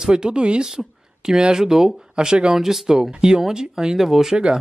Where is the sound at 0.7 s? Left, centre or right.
Centre.